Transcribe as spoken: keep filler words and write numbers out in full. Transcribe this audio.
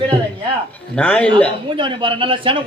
நான் இல்ல. மூஞ்சாவணி பாரு, நல்லா சென.